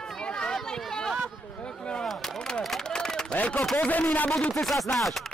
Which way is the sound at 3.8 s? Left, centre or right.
Left.